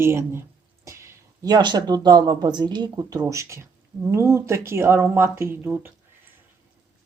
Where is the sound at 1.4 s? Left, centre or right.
Right.